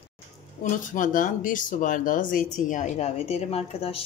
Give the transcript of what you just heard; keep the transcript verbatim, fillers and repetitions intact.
Unutmadan bir su bardağı zeytinyağı ilave edelim arkadaşlar.